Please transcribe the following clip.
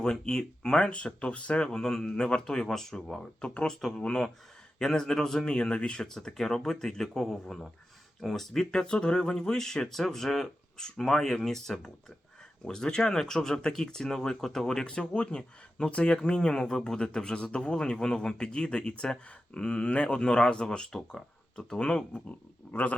І менше, то все воно не вартує вашої уваги. То просто воно, я не розумію, навіщо це таке робити і для кого воно. Ось, від 500 гривень вище це вже має місце бути. Ось, звичайно, якщо вже в такій ціновій категорії, як сьогодні, ну це як мінімум ви будете вже задоволені, воно вам підійде, і це не одноразова штука. Тобто воно.